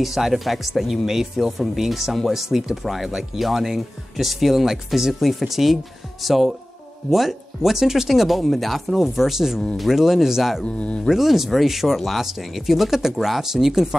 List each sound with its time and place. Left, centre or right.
0.0 s speech: centre
10.6 s speech: left
11.1 s speech: centre